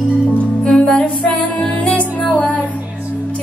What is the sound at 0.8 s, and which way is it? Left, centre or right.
Music, left.